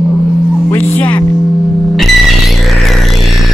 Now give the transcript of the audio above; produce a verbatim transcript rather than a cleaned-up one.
What is that?